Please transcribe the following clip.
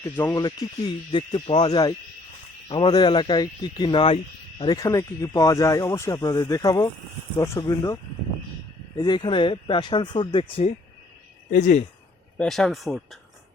জঙ্গলে কি কি দেখতে পাওয়া যায়, আমাদের এলাকায় কি কি নাই, আর এখানে কি কি পাওয়া যায় অবশ্যই আপনাদের দেখাবো। দর্শকবৃন্দ, এই যে এখানে প্যাশন ফ্রুট দেখছি, এই যে প্যাশন ফ্রুট।